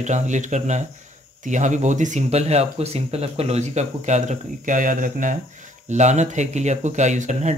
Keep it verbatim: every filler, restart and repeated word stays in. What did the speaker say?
Translate करना है। तो यहाँ भी बहुत ही सिंपल है, आपको सिंपल आपका लॉजिक आपको क्या याद रख क्या याद रखना है, लानत है के लिए आपको क्या यूज़ करना है।